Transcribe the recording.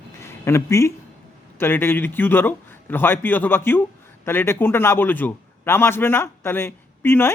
এখানে পি, তাহলে এটাকে যদি কিউ ধরো, তাহলে হয় পি অথবা কিউ। তাহলে এটা কোনটা না বলেছো? রাম আসবে না, তাহলে পি নয়।